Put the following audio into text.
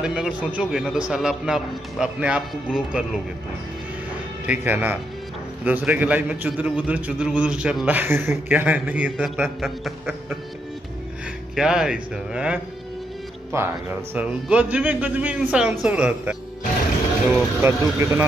में अगर सोचोगे ना तो साला अपने आप को ग्रो कर लोगे तुम, ठीक है ना। दूसरे के लाइफ में चुदर बुदुर चुदर बुदुर चल रहा है, क्या है नहीं है, क्या है सब है, पागल सब, गजबे गजबे इंसान सब रहता है। तो कद्दू कितना।